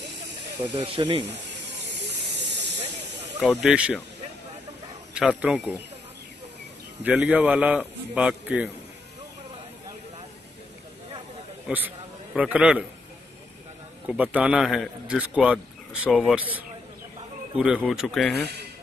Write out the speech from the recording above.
प्रदर्शनी का उद्देश्य छात्रों को जलियांवाला बाग के उस प्रकरण को बताना है जिसको आज 100 वर्ष पूरे हो चुके हैं।